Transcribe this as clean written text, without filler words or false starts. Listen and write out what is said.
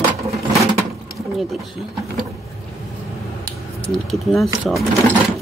ये देखिए कितना सॉफ्ट।